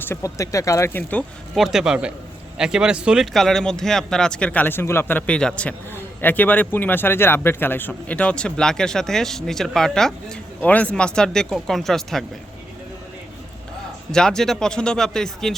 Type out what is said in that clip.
প্রত্যেকটা কালার কিন্তু পড়তে পারবে। একেবারে সলিড কালারের মধ্যে আপনারা আজকের কালেকশনগুলো আপনারা পেয়ে যাচ্ছেন। একেবারে পূর্ণিমা শাড়িজের আপডেট কালেকশন। এটা হচ্ছে ব্ল্যাকের সাথে নিচের পাটা অরেঞ্জ মাস্টার দিয়ে কন্ট্রাস্ট থাকবে। যার যেটা পছন্দ হবে আপনি স্ক্রিন।